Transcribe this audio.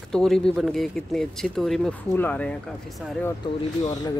तोरी भी बन गई, कितनी अच्छी तोरी में फूल आ रहे हैं काफ़ी सारे, और तोरी भी और लग।